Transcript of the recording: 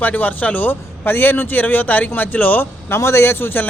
వర్షాలు 15 నుంచి 20వ తారీఖు మధ్యలో నమోదయ్యే సూచనలు.